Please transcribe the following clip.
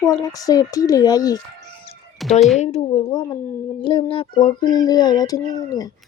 พวกนักสืบที่เหลืออีก ตอนนี้ดูเหมือนว่ามันเริ่มน่ากลัวขึ้นเรื่อยๆแล้วที่นี่เนี่ย